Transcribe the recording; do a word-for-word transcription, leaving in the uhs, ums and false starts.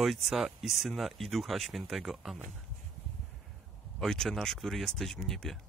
Ojca i Syna, i Ducha Świętego. Amen. Ojcze nasz, który jesteś w niebie,